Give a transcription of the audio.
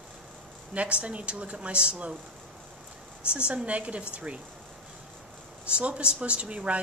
Next, I need to look at my slope. This is a -3. Slope is supposed to be